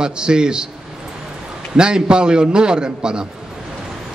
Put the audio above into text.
Siis näin paljon nuorempana.